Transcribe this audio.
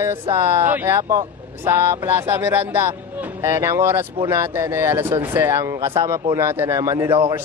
Sa kaya po sa Plaza Miranda. And ang oras po natin ay alas 11. Ang kasama po natin ay Manila Hawkers.